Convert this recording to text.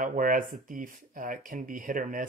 Whereas the Thief can be hit or miss.